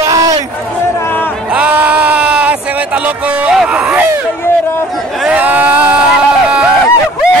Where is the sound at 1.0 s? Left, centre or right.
Left.